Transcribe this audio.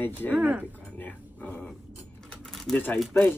時代になってるからね。うん。でさ、いっぱい。